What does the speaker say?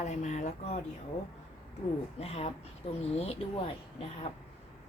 อะไรมาแล้วก็เดี๋ยวปลูกนะครับ ตรงนี้ด้วยนะครับ